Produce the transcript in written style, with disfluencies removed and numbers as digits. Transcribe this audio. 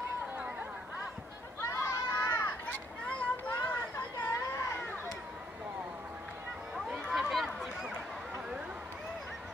你係俾人接。